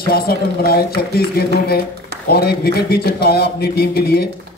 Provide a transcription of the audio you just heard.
66 run बनाए 36 गेंदों में और एक विकेट भी चटकाया अपनी टीम के लिए।